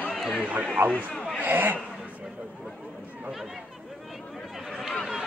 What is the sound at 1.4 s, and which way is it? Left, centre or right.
Speech, right.